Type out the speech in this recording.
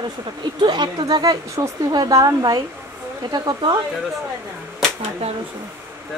1300 টাকা। একটু একটা জায়গায় স্বস্তি হয়ে দাঁড়ান ভাই। এটা কত? হ্যাঁ, 1300।